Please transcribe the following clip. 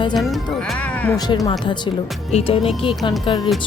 জানেন তো, মোষের মাথা ছিল। এইটাই নাকি এখানকার।